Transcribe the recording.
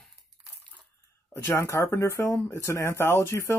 A John Carpenter film. It's an anthology film.